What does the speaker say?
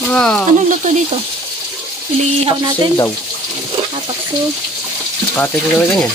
Wow. Anong luto dito? Ilihaw natin? Paksiw daw. Ah, paksiw. Katay ko talaga ganyan.